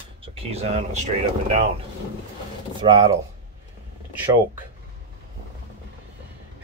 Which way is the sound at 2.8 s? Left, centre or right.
Centre.